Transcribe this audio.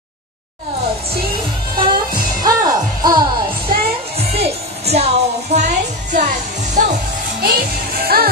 6、7、8，2、2、3、4，脚踝转动，1、2。